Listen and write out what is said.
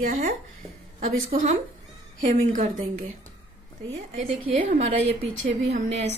है। अब इसको हम हेमिंग कर देंगे। तो ये देखिए हमारा ये पीछे भी हमने ऐसे।